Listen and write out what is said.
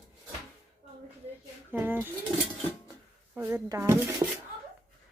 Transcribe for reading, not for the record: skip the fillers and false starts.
এখানে ওদের ডাল।